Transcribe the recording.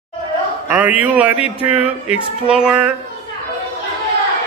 Are you ready to explore?